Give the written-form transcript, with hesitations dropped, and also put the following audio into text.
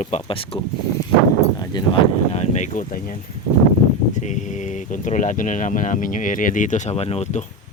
Papasko. January na namin maikutan yan. Kasi kontrolado na naman namin yung area dito sa Wanoto.